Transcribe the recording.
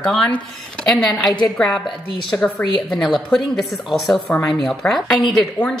Gone. And then I did grab the sugar-free vanilla pudding. This is also for my meal prep. I needed orange